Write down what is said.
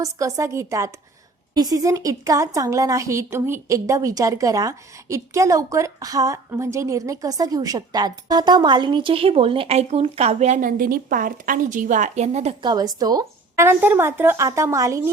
कसा घेतात? डिसिजन इतका चांगला नाही, तुम्ही एकदा विचार करा, इतक्या लवकर हा म्हणजे निर्णय कसा घेऊ शकतात? आता मालिनीचे हे बोलणे ऐकून काव्या, नंदिनी, पार्थ आणि जीवा यांना धक्का बसतो. त्यानंतर मात्र आता मालिनी.